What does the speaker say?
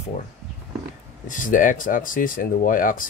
4. This is the x-axis and the y-axis.